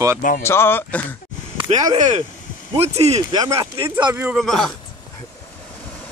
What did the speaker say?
Ciao. Bärbel! Mutti, wir haben gerade ein Interview gemacht.